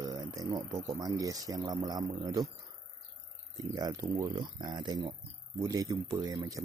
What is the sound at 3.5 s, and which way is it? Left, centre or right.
Speech, centre.